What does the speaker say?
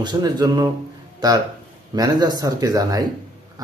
মোশনের জন্য তার ম্যানেজার স্যারকে জানাই।